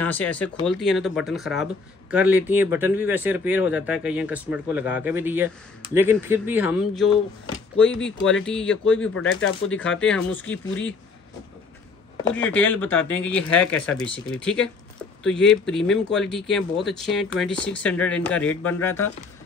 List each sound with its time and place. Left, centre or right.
0.0 s speech: centre
9.1 s speech: left
9.7 s speech: centre
12.4 s speech: centre